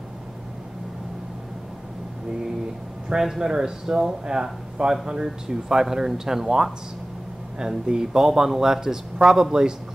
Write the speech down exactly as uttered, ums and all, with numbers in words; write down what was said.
The transmitter is still at five hundred to five hundred ten watts, and the bulb on the left is probably